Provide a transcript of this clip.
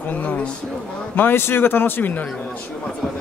こんなん。毎週が楽しみになるよ。週末がね。